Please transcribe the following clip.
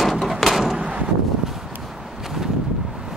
(no speech)